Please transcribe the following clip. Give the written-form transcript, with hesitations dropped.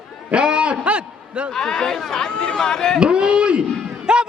1, 2।